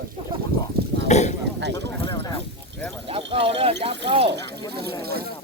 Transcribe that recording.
จับเข้าเด้อจับเข้า